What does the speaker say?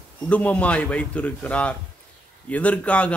குடும்பமாய் வைத்திருக்கிறார். எதற்காக?